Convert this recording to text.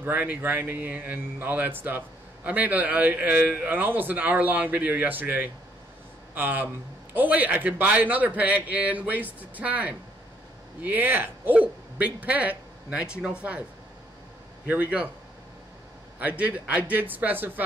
Grindy, grindy, and all that stuff. I made an almost an hour-long video yesterday. Oh, wait, I can buy another pack and waste time. Yeah. Oh, Big Pat, 1905. Here we go. I did specify.